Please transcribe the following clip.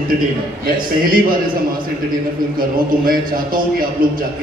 Entertainer. मैं पहली बार ऐसा मास एंटरटेनर फिल्म कर रहा हूँ, तो मैं चाहता हूँ कि आप लोग जाके।